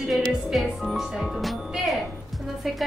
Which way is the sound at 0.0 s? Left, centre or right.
Centre.